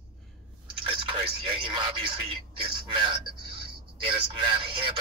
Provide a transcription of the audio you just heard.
It's crazy. Obviously, that is not happening.